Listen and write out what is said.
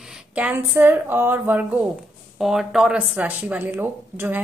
Cancer और वर्गो और taurus राशि वाले लोग जो हैं।